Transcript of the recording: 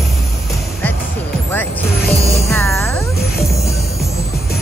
Let's see, what do we have?